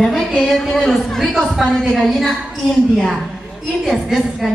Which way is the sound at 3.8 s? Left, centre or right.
Centre.